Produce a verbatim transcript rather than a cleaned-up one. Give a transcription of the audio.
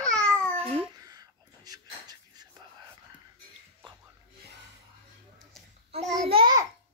Amule.